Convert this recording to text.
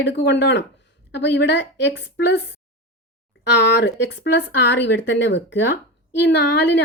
സൈഡിലേക്ക് കൊണ്ടുപോകണം. അപ്പോൾ ഇവിടെ x plus 6 ഇവിടെ തന്നെ വെക്കുക. ഈ 4-നെ.